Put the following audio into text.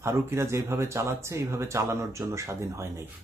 ফারুকীরা যেভাবে চালাচ্ছে এইভাবে চালানোর জন্য স্বাধীন হয় নাই।